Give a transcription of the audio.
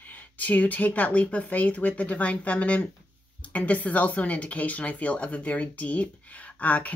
to take that leap of faith with the Divine Feminine. And this is also an indication, I feel, of a very deep